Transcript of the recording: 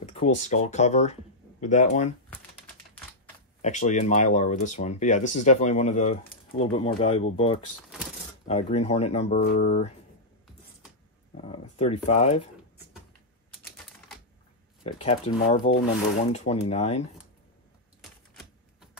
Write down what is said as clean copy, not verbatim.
With cool skull cover with that one. Actually in Mylar with this one. But yeah, this is definitely one of the a little bit more valuable books. Green Hornet number 35. Got Captain Marvel number 129.